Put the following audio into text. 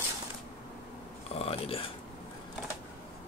Ini dia.